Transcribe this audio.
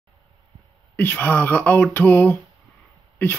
Ich fahre Auto. Ich